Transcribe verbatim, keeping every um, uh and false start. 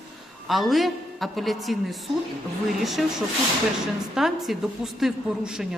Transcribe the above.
Але апеляційний суд вирішив, що суд першої інстанції допустив порушення.